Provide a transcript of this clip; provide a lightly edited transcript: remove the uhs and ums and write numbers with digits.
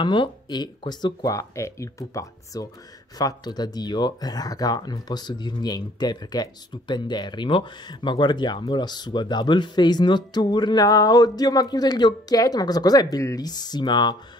E questo qua è il pupazzo fatto da Dio, raga, non posso dire niente perché è stupenderrimo, ma guardiamo la sua double face notturna. Oddio, ma chiude gli occhietti, ma questa cosa è bellissima.